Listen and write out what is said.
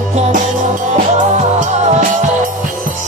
Que a mí no me.